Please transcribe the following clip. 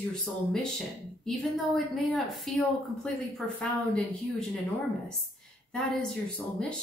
Your soul mission. Even though it may not feel completely profound and huge and enormous, that is your soul mission.